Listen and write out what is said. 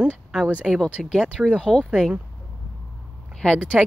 I was able to get through the whole thing. Had to take